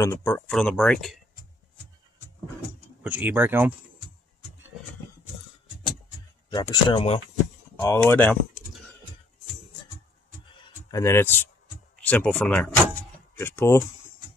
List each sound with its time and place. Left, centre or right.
0.0 s speech: centre
3.0 s speech: centre
6.5 s speech: centre
7.8 s speech: centre
10.9 s speech: centre